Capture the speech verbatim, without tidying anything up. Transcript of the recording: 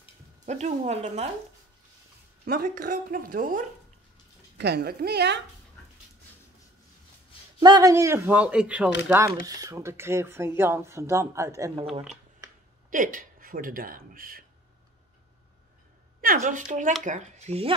Wat doen we allemaal? Mag ik er ook nog door? Kennelijk niet, ja. Maar in ieder geval, ik zal de dames, want ik kreeg van Jan van Dam uit Emmeloord dit voor de dames. Nou, dat is toch lekker? Ja.